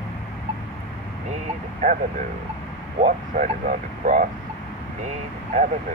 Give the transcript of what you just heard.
Mead Avenue. Walk sign is on to cross Mead Avenue.